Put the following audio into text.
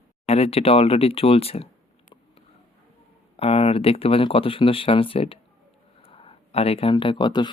Marriage যেটা already চলছে। আর দেখতে পাচ্ছেন কত সুন্দর সানসেট, আর এখানটায় কত।